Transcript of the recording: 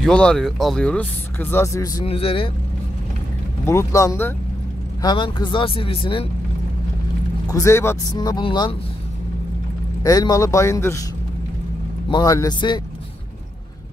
Yol alıyoruz. Kızlar Sivrisi'nin üzeri bulutlandı. Hemen Kızlar Sivrisi'nin kuzeybatısında bulunan Elmalı Bayındır Mahallesi.